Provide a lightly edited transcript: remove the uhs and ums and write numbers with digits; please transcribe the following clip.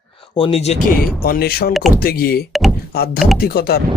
ও নিজেকে অন্বেষণ করতে গিয়ে আধ্যাত্মিকতার।